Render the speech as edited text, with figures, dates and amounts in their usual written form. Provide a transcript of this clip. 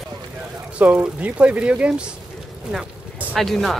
So, do you play video games? No, I do not.